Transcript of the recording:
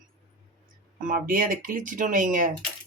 நம்ம அப்படியே அதை கிழிச்சிட்டோம்னு வைங்க.